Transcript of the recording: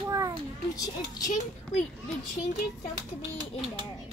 One. They changed itself to be in there.